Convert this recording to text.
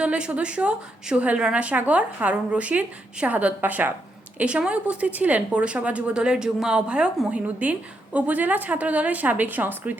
দলের সদস্য সোহেল রানা সাগর, হারুন রশিদ, শাহাদত পাশা। এ সময় উপস্থিত ছিলেন পৌরসভা যুবদলের যুগ্ম আহ্বায়ক মহিনুদ্দিন, উপজেলা ছাত্রদলের সাবেক সংস্কৃতি।